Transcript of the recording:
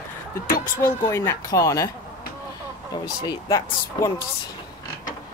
The ducks will go in that corner. Obviously, that's once.